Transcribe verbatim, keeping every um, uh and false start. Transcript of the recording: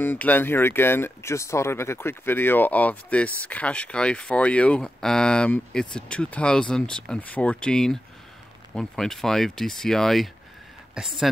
Glenn here again. Just thought I'd make a quick video of this Qashqai for you. Um, it's a two thousand fourteen one point five D C I.